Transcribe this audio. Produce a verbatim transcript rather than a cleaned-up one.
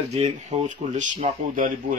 سردين، حوت، كلش معقودة les.